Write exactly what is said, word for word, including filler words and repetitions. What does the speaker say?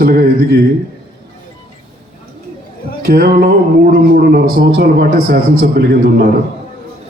ఎదిగి కేవలం మూడు మూడున్నర సంవత్సరాల పాటే శాసనసభ్యుల కింద ఉన్నారు.